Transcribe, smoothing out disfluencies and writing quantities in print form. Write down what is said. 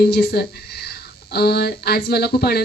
जी sir, आज मला खूप आनंद.